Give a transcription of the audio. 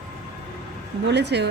বলেছে।